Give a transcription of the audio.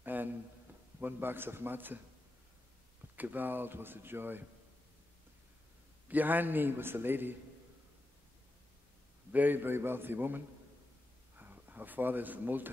And one box of matzah. But Gevalt was a joy. Behind me was a lady, very, very wealthy woman. Her father is a multi.